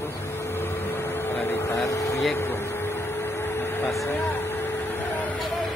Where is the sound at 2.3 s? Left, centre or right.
Left.